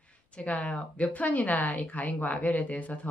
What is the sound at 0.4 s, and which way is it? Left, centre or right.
A woman's voice, left.